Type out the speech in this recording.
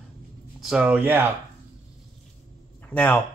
So, yeah. Now,